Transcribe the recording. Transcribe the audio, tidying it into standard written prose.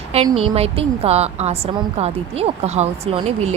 And మేమైతే ఇంకా ఆశ్రమం కాదు ఇది, ఒక హౌస్లోనే వీళ్ళు.